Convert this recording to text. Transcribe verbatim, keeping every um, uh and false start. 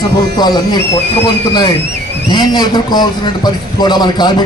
ప్రభుత్వాలు అన్నీ కుట్రపొందుతున్నాయి. దీన్ని ఎదుర్కోవాల్సిన పరిస్థితి కూడా మన కార్మిక.